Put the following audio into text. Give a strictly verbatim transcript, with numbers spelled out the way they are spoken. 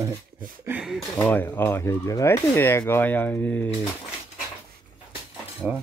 Olha, ó, gente, vai ter vergonha, amigo. Ó.